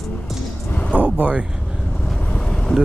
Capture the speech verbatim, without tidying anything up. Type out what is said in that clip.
Oh boy.